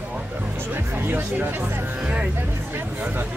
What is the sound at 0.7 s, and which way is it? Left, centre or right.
Speech, right.